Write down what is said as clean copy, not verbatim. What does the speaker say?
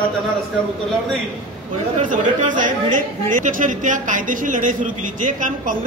त्यांना रस्त्यावर उतरल्यावर देईल. वडेट्टीवार साहेब, भिडे प्रत्यक्षरित्या कायदेशीर लढाई सुरू केली. जे काम काँग्रेस.